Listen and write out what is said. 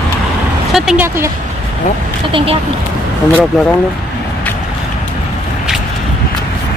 Syuting aku ya. Hah? Syuting aku. Kamera belakang lo.